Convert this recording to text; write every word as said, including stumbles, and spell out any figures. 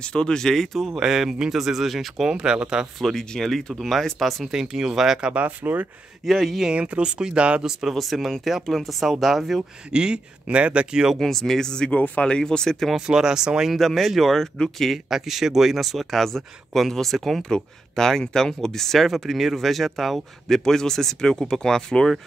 De todo jeito, é, muitas vezes a gente compra, ela tá floridinha ali e tudo mais, passa um tempinho, vai acabar a flor, e aí entra os cuidados para você manter a planta saudável e, né, daqui a alguns meses, igual eu falei, você ter uma floração ainda melhor do que a que chegou aí na sua casa quando você comprou, tá? Então, observa primeiro o vegetal, depois você se preocupa com a flor.